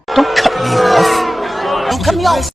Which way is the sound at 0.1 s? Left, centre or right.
Centre.